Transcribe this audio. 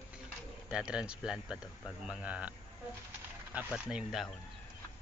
Ta-transplant pa to pag mga apat na yung dahon.